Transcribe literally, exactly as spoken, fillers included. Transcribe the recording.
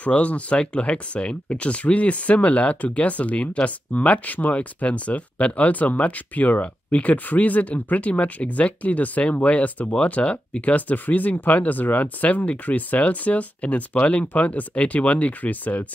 frozen cyclohexane, which is really similar to gasoline, just much more expensive, but also much purer. We could freeze it in pretty much exactly the same way as the water, because the freezing point is around seven degrees Celsius and its boiling point is eighty-one degrees Celsius.